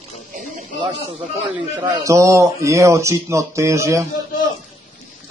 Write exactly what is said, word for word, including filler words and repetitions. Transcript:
To je očitno težje.